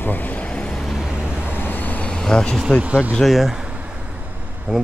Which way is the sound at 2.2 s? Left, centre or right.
Centre.